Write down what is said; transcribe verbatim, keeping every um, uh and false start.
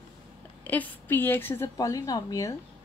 If P x is a polynomial.